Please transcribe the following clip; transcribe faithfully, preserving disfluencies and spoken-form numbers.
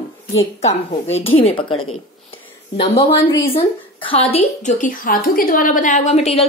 ये कम हो गई, धीमे पकड़ गई। Number one reason, khadi जो कि हाथों के द्वारा बनाया हुआ मटेरियल।